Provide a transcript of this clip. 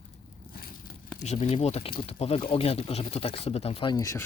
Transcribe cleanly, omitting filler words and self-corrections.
Żeby nie było takiego typowego ognia, tylko żeby to tak sobie tam fajnie się.